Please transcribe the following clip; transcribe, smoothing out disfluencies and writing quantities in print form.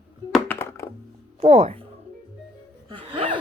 4.